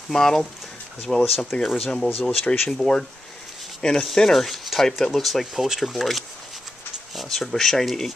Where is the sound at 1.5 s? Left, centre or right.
Left.